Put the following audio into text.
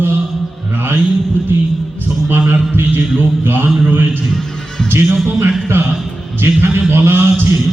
রায়ের প্রতি সম্মানার্থে যে লোক গান রয়েছে, যেরকম একটা যেখানে বলা আছে।